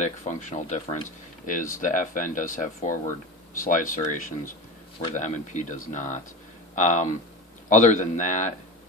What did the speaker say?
Functional difference is the FN does have forward slide serrations where the M&P does not. Other than that,